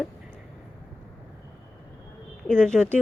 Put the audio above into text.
ಇದ್ರ ಜೊತೆ.